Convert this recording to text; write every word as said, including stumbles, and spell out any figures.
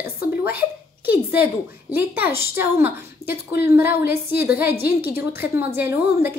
تعصب الواحد كيتزادوا les taches حتى هما. كتكون المرأة ولا السيد غاديين كيديروا traitement ديالهم داك.